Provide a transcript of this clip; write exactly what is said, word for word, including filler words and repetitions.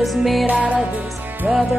Made out of this rubber.